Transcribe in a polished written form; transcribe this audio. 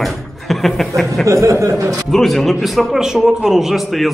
Друзі, ну після першого отвору вже стає.